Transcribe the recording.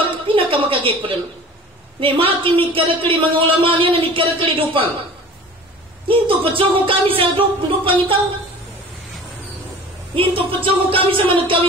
Pinakamakagaip den. Na makin migkadakel i manga ulama nia na migkadakel i dupang. Ngintu pedsugu kami sa dupang i taw? Ngintu pedsugu kami sa manegkaw i